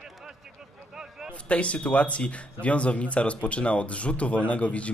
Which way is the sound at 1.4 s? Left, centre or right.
Left.